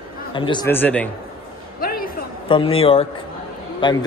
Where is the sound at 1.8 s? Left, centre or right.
Left.